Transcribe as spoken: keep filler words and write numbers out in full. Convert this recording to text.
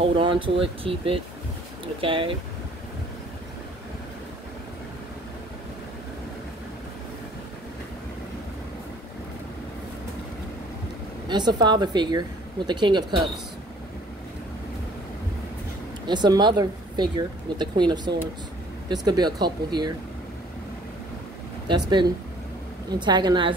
Hold on to it, keep it, okay? That's a father figure with the King of Cups. It's a mother figure with the Queen of Swords. This could be a couple here that's been antagonizing.